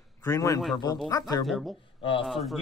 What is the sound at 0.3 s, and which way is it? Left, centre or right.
Speech, left.